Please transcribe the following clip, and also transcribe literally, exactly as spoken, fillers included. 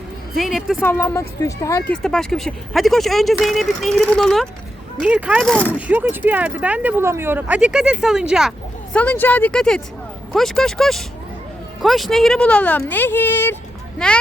Zeynep de sallanmak istiyor işte. Herkes de başka bir şey. Hadi koş, önce Zeynep'i, Nehir'i bulalım. Nehir kaybolmuş. Yok hiçbir yerde. Ben de bulamıyorum. Ay dikkat et salıncağa. Salıncağa dikkat et. Koş koş koş. Koş, Nehir'i bulalım. Nehir. Nerede?